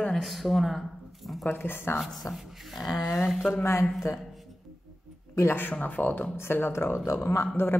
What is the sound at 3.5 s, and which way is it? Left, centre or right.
Speech, left.